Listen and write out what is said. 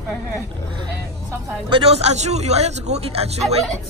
For her. Sometimes. But there was achu. You wanted to go eat achu.